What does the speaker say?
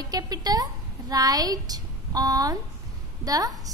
Capital, write on the